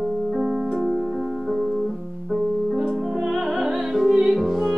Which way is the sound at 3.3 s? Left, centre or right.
Centre.